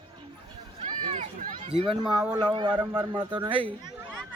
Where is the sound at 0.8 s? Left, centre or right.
Right.